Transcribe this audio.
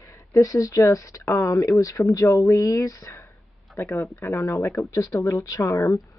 This is just, it was from Jolie's, like a, I don't know, like just a little charm.